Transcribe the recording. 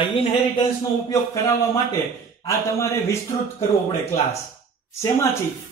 ઇનહેરિટન્સનો ઉપયોગ કરાવવા માટે આ તમારે વિસ્તૃત કરવો પડે ક્લાસ. શેમાંથી?